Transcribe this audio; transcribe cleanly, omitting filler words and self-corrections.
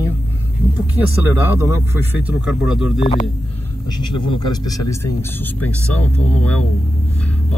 Um pouquinho acelerado, né? O que foi feito no carburador dele, a gente levou no cara especialista em suspensão, então não é o...